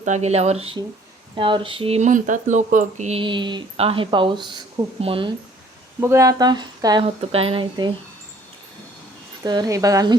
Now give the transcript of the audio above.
होता गेल्या वर्षी. यावर्षी म्हणतात लोक की आहे पाऊस खूप म्हणून. बघूया आता काय होतं काय नाही ते. तर हे बघा, मी.